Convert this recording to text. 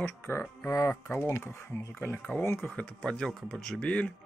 Немножко о колонках, о музыкальных колонках. Это подделка под JBL.